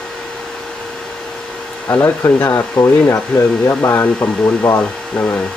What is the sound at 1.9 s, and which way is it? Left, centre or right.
Speech, left.